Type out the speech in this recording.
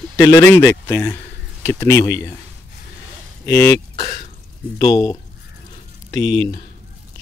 Tillering देखते हैं कितनी हुई है। 1 2 3।